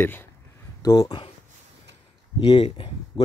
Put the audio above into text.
तो ये।